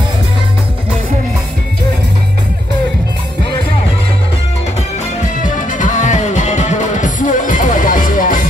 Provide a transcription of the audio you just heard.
Nsuo ɛwɔ gyaakye.